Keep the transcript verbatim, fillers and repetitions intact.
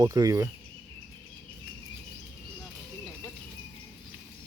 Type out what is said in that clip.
คืออยู่ กินได้เบิด.